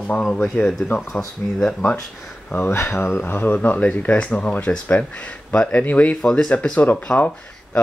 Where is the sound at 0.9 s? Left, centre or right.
Left.